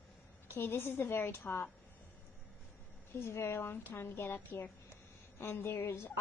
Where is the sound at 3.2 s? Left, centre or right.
Left.